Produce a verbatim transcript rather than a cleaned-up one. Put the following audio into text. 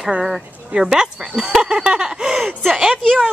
Her your best friend. So if you are